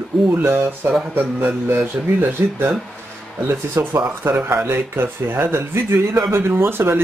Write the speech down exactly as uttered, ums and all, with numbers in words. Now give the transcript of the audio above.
الأولى صراحة الجميلة جدا التي سوف أقترح عليك في هذا الفيديو هي لعبة بالمناسبة.